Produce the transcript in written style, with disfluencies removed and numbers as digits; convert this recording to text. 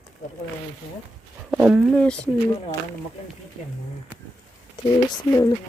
అమ్మేసింది. తీస్తున్నాను.